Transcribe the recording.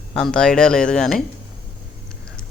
అంత ఐడియా లేదు కానీ.